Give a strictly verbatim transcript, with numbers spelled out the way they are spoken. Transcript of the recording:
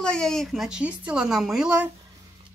Я их начистила, намыла.